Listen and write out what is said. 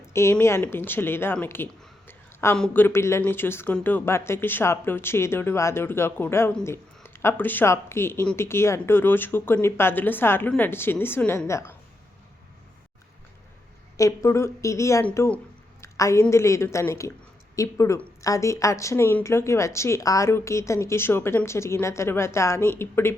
ఏమీ అనిపించలేదు ఆమెకి. ఆ ముగ్గురు పిల్లల్ని చూసుకుంటూ భర్తకి షాప్లో చేదోడు వాదోడుగా కూడా ఉంది. అప్పుడు షాప్కి ఇంటికి అంటూ రోజుకు కొన్ని పదుల సార్లు నడిచింది సునంద. ఎప్పుడు ఇది అంటూ అయింది లేదు తనకి. ఇప్పుడు అది అర్చన ఇంట్లోకి వచ్చి ఆరుకి తనకి శోభనం జరిగిన తర్వాత అని.